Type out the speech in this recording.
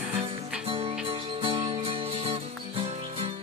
(no speech)